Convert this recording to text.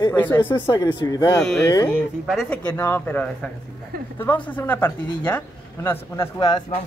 Eso es agresividad, ¿eh? Sí, parece que no, pero es agresividad. Entonces vamos a hacer una partidilla, unas jugadas y vamos.